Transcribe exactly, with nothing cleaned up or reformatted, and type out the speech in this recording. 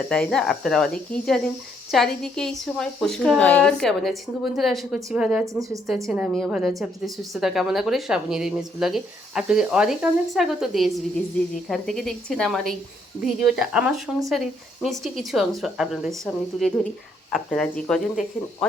তাই না? আপনারা অনেকেই জানেন চারিদিকে এই সময় প্রচুর নয়। কেমন আছেন গো বন্ধুরা? আশা করছি ভালো আছেন, সুস্থ আছেন। আমিও ভালো আছি। আপনাদের সুস্থতা কামনা করে শ্রাবণীর এমএস ব্লগে আপনাদের অনেক অনেক স্বাগত। দেশ বিদেশ দিয়ে যেখান থেকে দেখছেন আমার এই ভিডিওটা, আমার সংসারের মিষ্টি কিছু অংশ আপনাদের সামনে তুলে ধরি। আপনারা যে কজন দেখেন।